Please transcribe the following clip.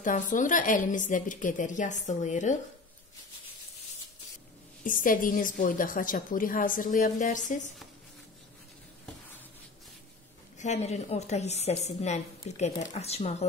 Sonra əlimizlə bir qədər yastılayırıq. İstədiyiniz boyda xaçapuri hazırlaya bilərsiniz. Xəmirin orta hissəsindən bir qədər açmaqla.